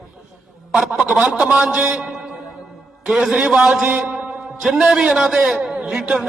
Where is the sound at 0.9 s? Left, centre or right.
Centre.